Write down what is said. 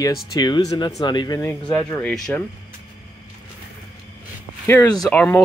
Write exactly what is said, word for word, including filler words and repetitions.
S twos, and that's not even an exaggeration. Here's our most